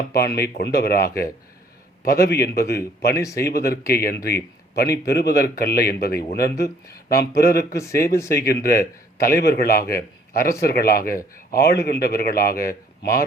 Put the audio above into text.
மனப்பான்மை கொண்டவராக, பதவி என்பது பணி செய்வதற்கே அன்றி பணி பெறுவதற்கல்ல என்பதை உணர்ந்து நாம் பிறருக்கு சேவை செய்கின்ற தலைவர்களாக, அரசர்களாக, ஆளுகின்றவர்களாக மாற.